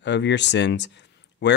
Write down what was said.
of your sins.